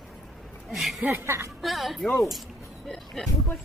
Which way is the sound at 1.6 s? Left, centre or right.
Centre.